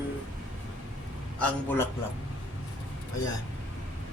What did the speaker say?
Ang bulaklak. Ayan.